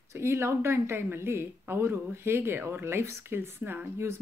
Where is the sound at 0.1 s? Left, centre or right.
Right.